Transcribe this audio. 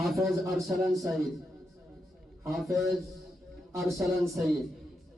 Hafez Arsalan Saeed, Hafez Arsalan Saeed.